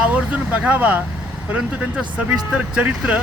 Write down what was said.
आवर्जून बघावा, परंतु त्यांचं सविस्तर चरित्र.